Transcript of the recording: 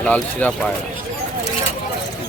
লাল শিরা পায়রা।